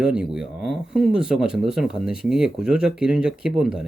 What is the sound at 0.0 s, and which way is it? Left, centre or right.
Speech, centre.